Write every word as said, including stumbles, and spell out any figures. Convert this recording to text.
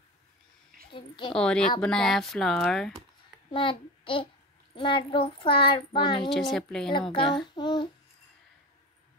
और एक बनाया फ्लावर, मैं वो नीचे से प्लेन हो गया।